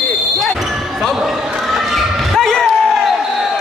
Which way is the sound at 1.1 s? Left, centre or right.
Centre.